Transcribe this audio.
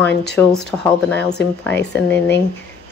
Tools to hold the nails in place, and then the